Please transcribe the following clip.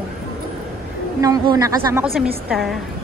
Nung una, kasama ko si Mr.